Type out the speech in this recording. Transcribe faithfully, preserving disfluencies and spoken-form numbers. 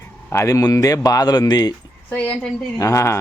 అది ముందే బాధలుంది. సో ఏంటంటే ఇది. ఆహా.